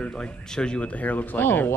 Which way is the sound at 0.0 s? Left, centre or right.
Centre.